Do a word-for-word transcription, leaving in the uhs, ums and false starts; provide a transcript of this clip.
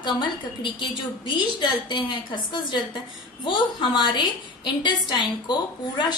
कमल ककड़ी के जो बीज डलते हैं, खसखस डलता है, वो हमारे इंटेस्टाइन को पूरा।